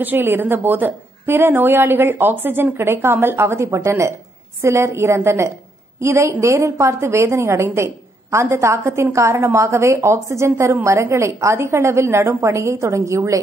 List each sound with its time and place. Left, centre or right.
0.0 s a woman's voice: right